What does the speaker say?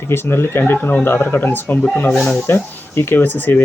ವೆರಿಫಿಕೇಷನಲ್ಲಿ ಕ್ಯಾಂಡಿಡೇಟ್ನ ಒಂದು ಆಧಾರ್ ಕಾರ್ಡನ್ನು ಇಸ್ಕೊಂಡ್ಬಿಟ್ಟು ನಾವೇನಾಗುತ್ತೆ, eKYC ಸೇವೆ.